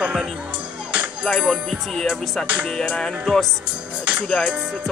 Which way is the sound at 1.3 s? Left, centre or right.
Centre.